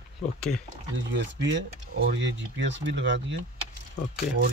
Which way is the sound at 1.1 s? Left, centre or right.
Right.